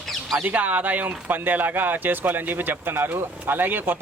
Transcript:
అధిక ఆదాయం పొందేలాగా చేసుకోవాలని చెప్పి చెప్తున్నారు. అలాగే కొత్త.